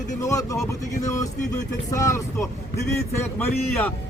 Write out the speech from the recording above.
Один одного, бо тоді не унаслідуєте царство. Дивіться, як Марія.